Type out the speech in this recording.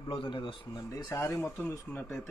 Blouse అనేది వస్తుందండి. శారీ మొత్తం చూసుకున్నట్టయితే.